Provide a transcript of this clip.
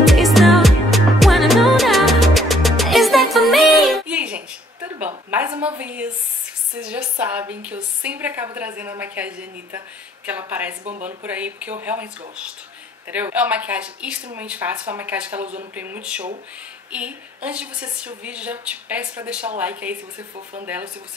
Please now, wanna know now, is that for me? E aí, gente, tudo bom? Mais uma vez, vocês já sabem que eu sempre acabo trazendo a maquiagem de Anitta, que ela aparece bombando por aí, porque eu realmente gosto, entendeu? É uma maquiagem extremamente fácil, foi uma maquiagem que ela usou no Prêmio Multishow. E antes de você assistir o vídeo, já te peço pra deixar o like aí se você for fã dela, se você